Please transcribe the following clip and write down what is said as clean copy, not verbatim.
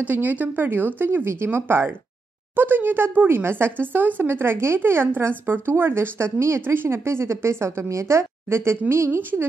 Të njëjtën periudhë të një viti më parë. Po të njëjtat burime saktësojnë se me tragete janë transportuar dhe 7355 automjete dhe 8100.